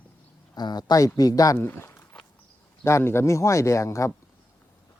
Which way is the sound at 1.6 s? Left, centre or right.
Left.